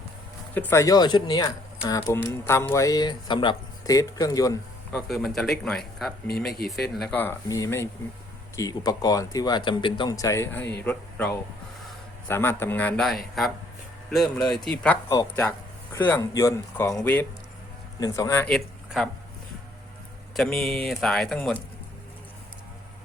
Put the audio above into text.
ชุดไฟย่อชุดนี้ผมทำไว้สำหรับ test เครื่องยนต์ก็คือมันจะเล็กหน่อยครับ มีไม่กี่เส้นแล้วก็มีไม่ กี่อุปกรณ์ที่ว่าจำเป็นต้องใช้ให้รถเรา สามารถทำงานได้ครับ เริ่มเลยที่ปลั๊กออกจากเครื่องยนต์ของเวฟ 125S ครับ จะมีสายทั้งหมด